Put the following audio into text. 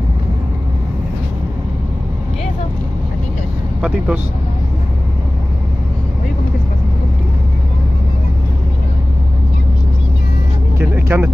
¿Qué es eso? Patitos. Patitos. Oye, ¿cómo que se pasa un poco frío? Es que